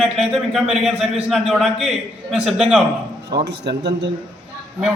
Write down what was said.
అట్లయితే ఇంకా మెరుగైన సర్వీస్ని అందివ్వడానికి మేము సిద్ధంగా ఉన్నాం. టోటల్ స్ట్రెంత్ ఎంత? మేము.